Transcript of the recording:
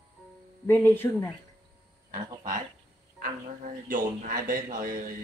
Bên đây sưng này. À không phải, ăn nó dồn hai bên rồi.